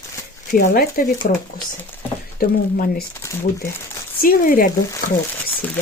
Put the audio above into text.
Фіолетові крокуси. Тому в мене буде цілий рядок крокусів.